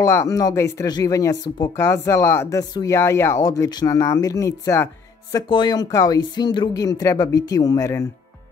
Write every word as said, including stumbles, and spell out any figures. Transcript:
Mnoga istraživanja su pokazala da su jaja odlična namirnica sa kojom, kao i svim drugim, treba biti umeren.